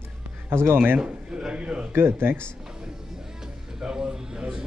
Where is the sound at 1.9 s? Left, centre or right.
Right.